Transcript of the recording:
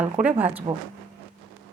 করে ভাজবো।